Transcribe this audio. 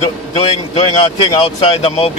Doing our thing outside the Mobi.